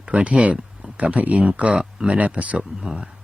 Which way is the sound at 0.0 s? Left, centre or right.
Right.